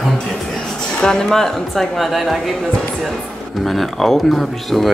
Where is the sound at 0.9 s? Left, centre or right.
Centre.